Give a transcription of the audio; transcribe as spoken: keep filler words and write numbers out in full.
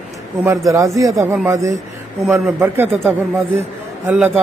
उम्र दराजी अता फरमा दे, उम्र में बरकत अता फरमा दे। अल्लाह।